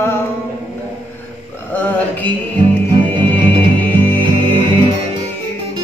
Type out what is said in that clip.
Pergi.